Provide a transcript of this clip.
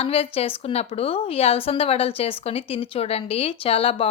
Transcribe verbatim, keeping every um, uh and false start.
Non veg చేసుకున్నప్పుడు ఈ అలసంద వడలు చేసుకొని తిని చూడండి, చాలా బాగుంటుంది.